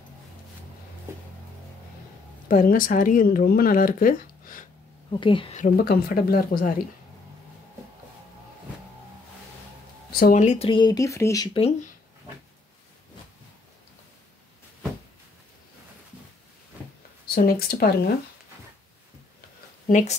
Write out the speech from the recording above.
பாருங்கள், சாரீ ரொம்ப நல்லாயிருக்கு. ஓகே, ரொம்ப கம்ஃபர்டபுளாக இருக்கும் saree. So only 380 free shipping. So next பாருங்கள். நெக்ஸ்ட்.